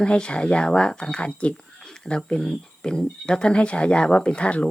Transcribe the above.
ให้ฉายาว่าสังขารจิต เราเป็นแล้วท่านให้ฉายาว่าเป็นธาตุรู้